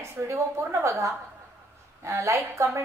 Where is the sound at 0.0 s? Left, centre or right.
Right.